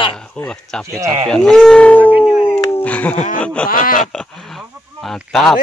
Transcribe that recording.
Wah, cabe-cabean Mas Bro. Mantap. Mantap.